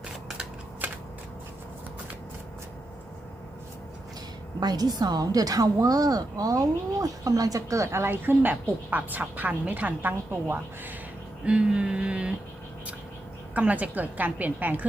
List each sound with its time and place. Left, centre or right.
4.6 s a woman's voice: right
8.1 s a woman's voice: right
11.4 s a sound: centre
13.5 s a woman's voice: right